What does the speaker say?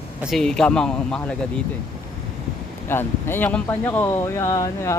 Kasi kama ang mahalaga dito eh. Yan. Ayun yung kumpanya ko. Yan, yan.